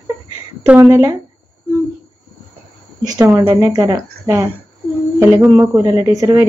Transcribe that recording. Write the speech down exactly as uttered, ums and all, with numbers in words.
തോന്നല? ഇഷ്ടം കൊണ്ട് തന്നെ കരം അല്ലേ? അല്ലെങ്കിൽ ഉമ്മ കൂലല്ലേ ടീച്ചർ.